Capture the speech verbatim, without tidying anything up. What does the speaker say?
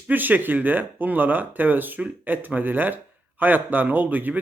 Hiçbir şekilde bunlara tevessül etmediler. Hayatlarını olduğu gibi.